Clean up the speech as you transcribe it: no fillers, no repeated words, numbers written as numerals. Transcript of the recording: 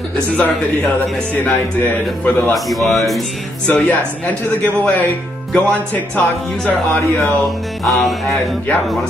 This is our video that Missy and I did for the lucky ones. So yes, enter the giveaway, go on TikTok, use our audio, and yeah, we want to